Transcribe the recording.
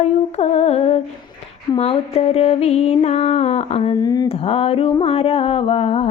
માવતર વિના અંધારું મારા.